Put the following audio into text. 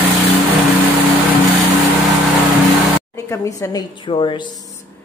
Kami sa Nature's.